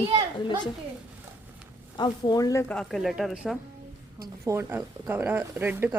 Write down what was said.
അതിൽ വെച്ച് ആ ഫോണിൽ ആക്കല്ല കേട്ടോ റിഷ. Phone cover, red.